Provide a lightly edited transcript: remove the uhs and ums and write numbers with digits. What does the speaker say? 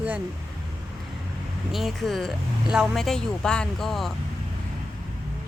พื่อน นี่คือเราไม่ได้อยู่บ้านก็